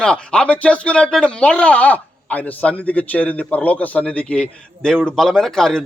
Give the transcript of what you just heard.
ఆమె చేసుకున్నటువంటి మొర్ర ఆయన సన్నిధికి చేరింది, పరలోక సన్నిధికి. దేవుడు బలమైన కార్యం.